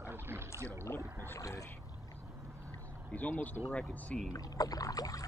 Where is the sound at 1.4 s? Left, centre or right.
Left.